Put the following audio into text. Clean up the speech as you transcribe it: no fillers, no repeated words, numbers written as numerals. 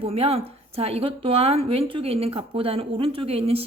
보면 자, 이것 또한 왼쪽에 있는 값보다는 오른쪽에 있는